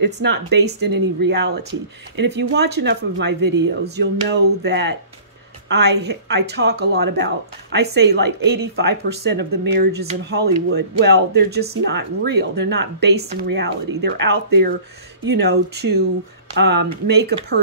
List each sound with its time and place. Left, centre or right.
0.0 s speech: right